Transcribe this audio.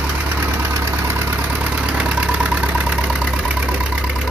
(no speech)